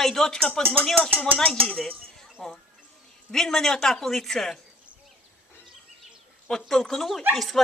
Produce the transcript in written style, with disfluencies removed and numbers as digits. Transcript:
І дочка подзвонила, що вона їде. О. Він мене отак у лице оттолкнув і схватив.